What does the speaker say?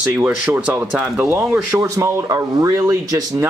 He wears shorts all the time. The longer shorts mold are really just not